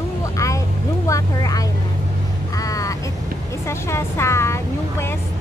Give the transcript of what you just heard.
Bluewater Island. Isa siya sa newest.